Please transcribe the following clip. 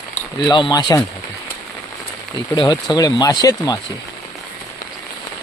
लाव माशांसाठी. इकडे हत सगळे मासेच मासे.